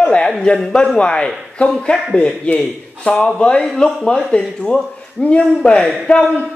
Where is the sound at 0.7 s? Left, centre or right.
Centre.